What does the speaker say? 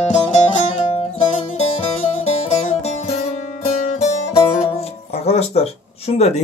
Arkadaşlar şunu da diyeyim.